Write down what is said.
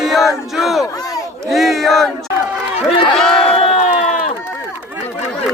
이현주, 이현주.